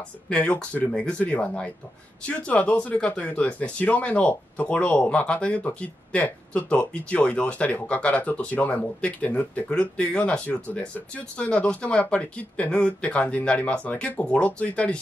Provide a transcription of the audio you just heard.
す。で、よくする目薬はないと。手術はどうするかというとですね、白目のところを、簡単に言うと切って、ちょっと位置を移動したり、他からちょっと白目持ってきて縫ってくるっていうような手術です。手術というのはどうしてもやっぱり切って縫うって感じになりますので、結構ごろついたり